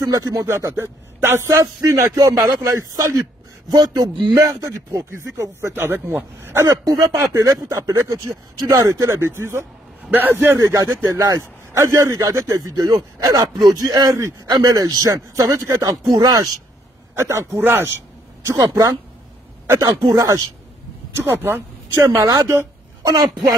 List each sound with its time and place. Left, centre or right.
0.0 s speech: right
3.7 s speech: right
4.4 s speech: right
6.8 s a man's voice: right
10.6 s speech: right
14.1 s speech: right
14.5 s speech: right
15.1 s speech: right
16.1 s speech: right
17.1 s speech: right
19.8 s speech: right
21.2 s speech: right